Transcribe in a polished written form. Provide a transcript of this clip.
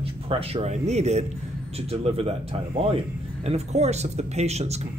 Pressure I needed to deliver that tidal volume. And of course, if the patient's